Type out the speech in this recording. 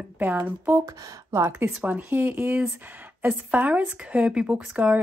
bound book like this one here is. As far as Kerby books go,